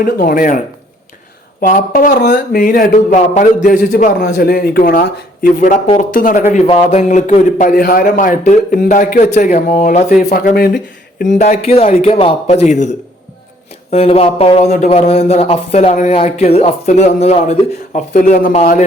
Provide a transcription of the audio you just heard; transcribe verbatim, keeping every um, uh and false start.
നുണയാണ്. വാപ്പ പറഞ്ഞത് മെയിനായിട്ട് വാപ്പാനെ ഉദ്ദേശിച്ച് പറഞ്ഞ വെച്ചാൽ എനിക്ക് വേണം ഇവിടെ പുറത്ത് നടക്കുന്ന വിവാദങ്ങൾക്ക് ഒരു പരിഹാരമായിട്ട് ഉണ്ടാക്കി വെച്ചേക്കാം, മോളെ സേഫാക്കാൻ വേണ്ടി ഉണ്ടാക്കിയതായിരിക്കാം വാപ്പ ചെയ്തത്. അതായത് വാപ്പ അവിടെ വന്നിട്ട് പറഞ്ഞത് എന്താണ്, അഫ്സൽ അങ്ങനെ ആക്കിയത്, അഫ്സൽ തന്നതാണിത്, അഫ്സൽ തന്ന മാല.